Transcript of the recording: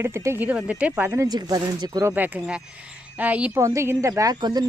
எடுத்துகிட்டு இது வந்துட்டு 15க்கு 15 குரோ பேக்குங்க. இப்போ வந்து இந்த பேக் வந்து